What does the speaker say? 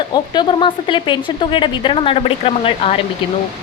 October മാസത്തിലെ pension തുകയുടെ വിതരണ നടപടിക്രമങ്ങൾ ആരംഭിക്കുന്നു.